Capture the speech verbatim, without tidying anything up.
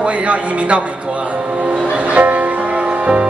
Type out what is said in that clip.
我也要移民到美国了。